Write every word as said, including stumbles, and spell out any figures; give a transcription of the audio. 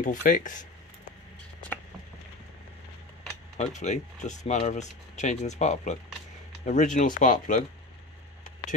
Simple fix. Hopefully, just a matter of us changing the spark plug. Original spark plug,